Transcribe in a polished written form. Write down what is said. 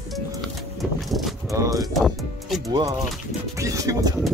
아, 형 뭐야. 피시 문자.